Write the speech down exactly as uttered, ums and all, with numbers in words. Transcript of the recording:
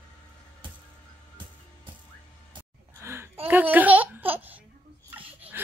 까까.